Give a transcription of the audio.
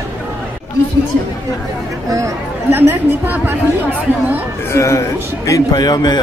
De soutien. La maire n'est pas à Paris en ce moment. این پیام.